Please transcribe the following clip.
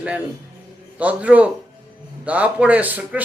তদ্রূপ দ্বাপরে শ্রীকৃষ্ণ।